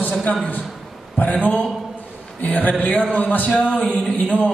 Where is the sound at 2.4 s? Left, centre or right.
Left.